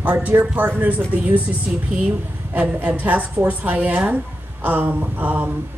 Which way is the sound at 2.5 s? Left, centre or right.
Right.